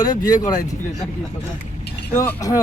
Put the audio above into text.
বিয়ে করাই দিবে নাকি? তো।